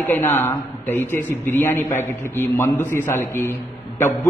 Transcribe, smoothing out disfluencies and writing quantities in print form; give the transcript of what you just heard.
దయచేసి బిర్యానీ ప్యాకెట్లకి, మందు సీసాలకి డబ్బు.